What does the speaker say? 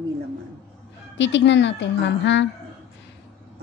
May laman. Titignan natin, ma'am, ha?